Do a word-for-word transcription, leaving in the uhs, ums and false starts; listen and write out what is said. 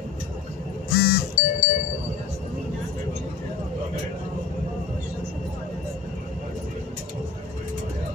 (no speech)